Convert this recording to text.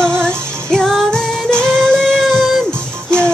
You're an alien.